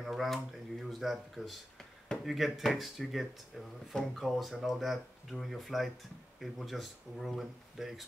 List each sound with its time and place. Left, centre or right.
0.0 s speech: centre